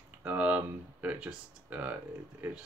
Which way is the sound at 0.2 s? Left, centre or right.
Right.